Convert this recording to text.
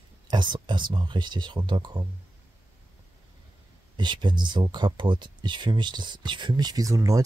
Erstmal richtig runterkommen. Ich bin so kaputt. Ich fühle mich wie so ein